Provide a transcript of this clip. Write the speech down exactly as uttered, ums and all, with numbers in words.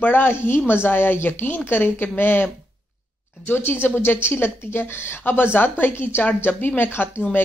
बड़ा ही मज़ा आया। यकीन करें कि मैं जो चीज़ें मुझे अच्छी लगती है, अब आज़ाद भाई की चाट जब भी मैं खाती हूँ, मैं।